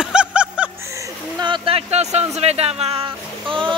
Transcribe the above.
No tak to som zvedavá.